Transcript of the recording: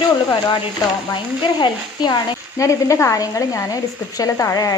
ഉള്ളു പരിപാടി കേട്ടോ. ഭയങ്കര ഹെൽത്തിയാണ്. ഞാൻ ഇതിന്റെ കാര്യങ്ങൾ ഞാൻ ഡിസ്ക്രിപ്ഷനിൽ താഴെ.